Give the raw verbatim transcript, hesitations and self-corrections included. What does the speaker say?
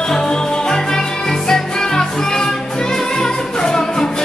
Hoy me dice el corazón que